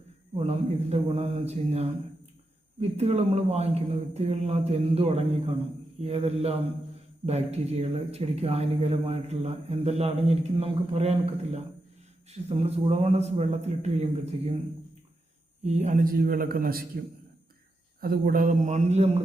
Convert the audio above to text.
ഗുണം, ഇതിൻ്റെ ഗുണം എന്ന് വെച്ച് കഴിഞ്ഞാൽ വിത്തുകൾ നമ്മൾ വാങ്ങിക്കുന്ന വിത്തുകളിനകത്ത് എന്തും അടങ്ങിക്കാണും. ഏതെല്ലാം ബാക്ടീരിയകൾ ചെടിക്ക് ഹാനികരമായിട്ടുള്ള എന്തെല്ലാം അടങ്ങിയിരിക്കുന്നു നമുക്ക് പറയാനൊക്കത്തില്ല. പക്ഷെ നമ്മൾ സൂഡോമോണസ് വെള്ളത്തിലിട്ട് കഴിയുമ്പോഴത്തേക്കും ഈ അണുജീവികളൊക്കെ നശിക്കും. അതുകൂടാതെ മണ്ണിൽ നമ്മൾ